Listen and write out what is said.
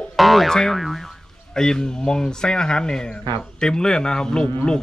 ลูกใส่ไอ้หมองใส่อาหารเนี่ย ครับ เต็มเลยนะครับ ลูก